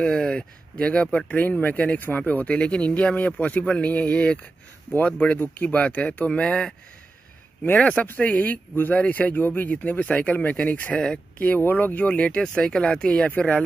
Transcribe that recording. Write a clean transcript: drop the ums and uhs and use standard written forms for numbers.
जगह पर train mechanics वहाँ पे होते हैं, लेकिन इंडिया में ये पॉसिबल नहीं है। ये एक बहुत बड़े दुख की बात है। तो मेरा सबसे यही गुजारिश है जो भी जितने भी साइकिल मैकेनिक्स है कि वो लोग जो लेटेस्ट साइकिल आती है या फिर।